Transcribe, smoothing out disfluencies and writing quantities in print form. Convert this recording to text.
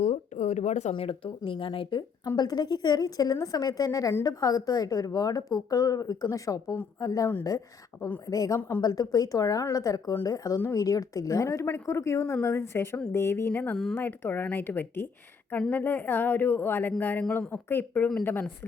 ഒരുപാട് സമയമെടുത്തു നീങ്ങാനായിട്ട്. അമ്പലത്തിലേക്ക് കയറി ചെല്ലുന്ന സമയത്ത് തന്നെ രണ്ട് ഭാഗത്തുമായിട്ട് ഒരുപാട് പൂക്കൾ വിൽക്കുന്ന ഷോപ്പും എല്ലാം ഉണ്ട്. അപ്പം വേഗം അമ്പലത്തിൽ പോയി തൊഴാനുള്ള തിരക്കുകൊണ്ട് അതൊന്നും വീഡിയോ എടുത്തില്ല. അങ്ങനെ ഒരു മണിക്കൂർ ക്യൂ നിന്നതിന് ശേഷം ദേവീനെ നന്നായിട്ട് തൊഴാനായിട്ട് പറ്റി. കണ്ണിലെ ആ ഒരു അലങ്കാരങ്ങളും ഒക്കെ ഇപ്പോഴും എന്റെ മനസ്സിൽ.